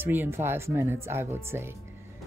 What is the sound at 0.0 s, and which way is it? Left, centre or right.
Speech, centre.